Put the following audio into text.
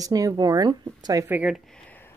Newborn. So I figured